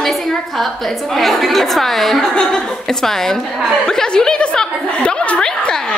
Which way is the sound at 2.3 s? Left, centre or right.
Centre.